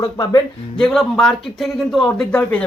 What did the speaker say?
Product পাবেন, যেগুলো market থেকে কিন্তু অর্ধেক দামে পেয়ে যাবেন।